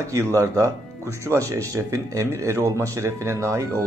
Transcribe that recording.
Yıllarda Kuşçubaşı Eşref'in emir eri olma şerefine nail.